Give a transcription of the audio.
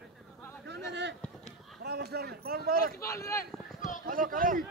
Μπράβο, Στέργιο. Μπράβο, Μπάρακ. Καλό, καλό.